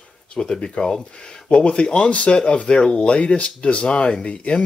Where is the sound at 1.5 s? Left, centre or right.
Left.